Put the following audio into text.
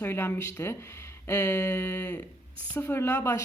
Söylenmişti. Sıfırla.